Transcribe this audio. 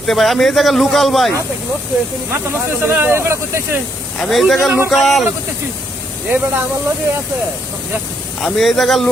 ভাই, আমি এই জায়গার লোকাল ভাই। মাথা নষ্ট হয়েছে না, এবারে করতেছে। আমি এই জায়গার লোকাল। এই বেটা আমার লগে আছে। আমি এই জায়গার।